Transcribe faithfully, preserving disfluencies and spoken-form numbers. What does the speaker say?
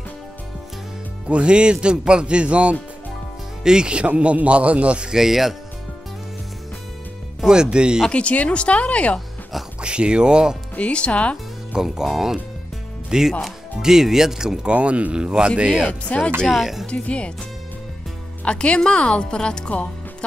Kur hitën partizant, i kisha më marrë në skejer. Ku e di? A ke qenë ushtar ajo? A kështë jo? Isha. Kom konë. Di, Po. Di vjetë kom konë në Vadeja. Dy vjet, pse a gjatë, dy vjet. A ke mall për atë kohë?